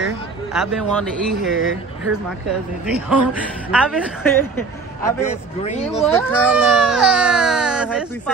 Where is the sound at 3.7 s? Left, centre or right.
Centre.